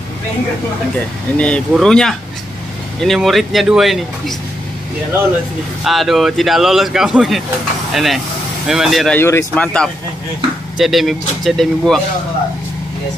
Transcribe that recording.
Oke, ini gurunya. Ini muridnya dua ini. Tidak lolos nih. Aduh, tidak lolos kamu. Ini memang dia Yuris mantap. Cedde mi buang.